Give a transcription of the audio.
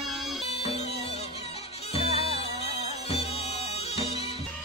(no speech)